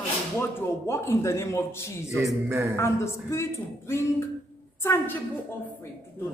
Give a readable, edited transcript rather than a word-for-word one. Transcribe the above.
Reward your work in the name of Jesus. Amen. And the Spirit will bring tangible offering to